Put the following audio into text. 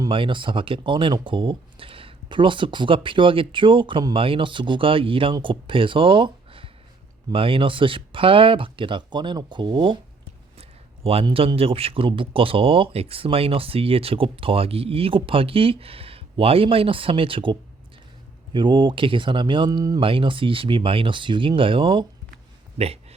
마이너스 4 밖에 꺼내놓고 플러스 9가 필요하겠죠? 그럼 마이너스 9가 2랑 곱해서 마이너스 18 밖에다 꺼내놓고 완전 제곱식으로 묶어서 x-2의 제곱 더하기 2 곱하기 y-3의 제곱 이렇게 계산하면 마이너스 22 마이너스 6인가요? 네.